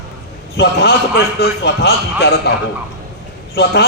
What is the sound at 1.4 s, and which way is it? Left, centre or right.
A man's voice, left.